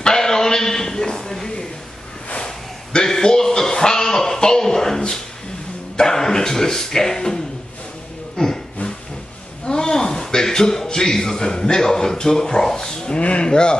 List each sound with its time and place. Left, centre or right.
0.0 s a sound: centre
5.9 s speech: centre
9.7 s a man's voice: left
13.1 s speech: left